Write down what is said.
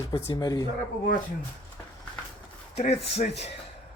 По цій мерві? Зараз побачимо. 30.